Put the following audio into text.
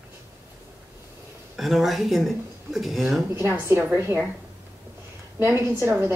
I know, right? He can look at him. You can have a seat over here. Ma'am, you can sit over there.